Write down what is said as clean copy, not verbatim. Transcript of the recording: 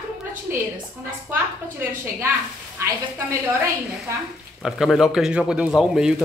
Prateleiras. Quando as 4 prateleiras chegar, aí vai ficar melhor ainda, tá? Vai ficar melhor porque a gente vai poder usar o meio também.